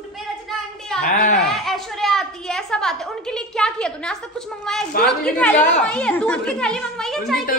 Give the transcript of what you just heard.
पे रचना आंटी आती है, ऐश्वर्या आती है, सब आते हैं। उनके लिए क्या किया तूने आज तक? कुछ मंगवाया? दूध की थैली मंगवाई है? दूध की थैली मंगवाई है? चाय की?